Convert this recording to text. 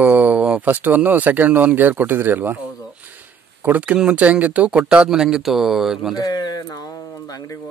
First one second one gear ಕೊಟ್ಟಿದ್ರಿ ಅಲ್ವಾ? ಹೌದು. ಕೊಡೋದ್ಕಿಂತ ಮುಂಚೆ ಹೆಂಗಿತ್ತು, ಕೊಟ್ಟಾದ್ಮೇಲೆ ಹೆಂಗಿತ್ತು ಯಜಮಾನ್ರೆ? ನಾವು ಒಂದು ಅಂಗಡಿಗೆ.